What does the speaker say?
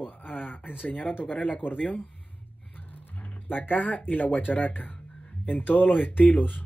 A enseñar a tocar el acordeón, la caja y la guacharaca en todos los estilos.